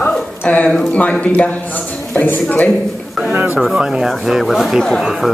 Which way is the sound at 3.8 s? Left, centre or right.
Centre.